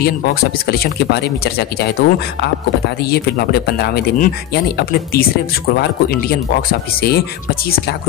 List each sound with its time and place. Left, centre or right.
0.0 s speech: left
6.7 s speech: left